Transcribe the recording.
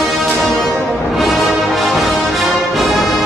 (no speech)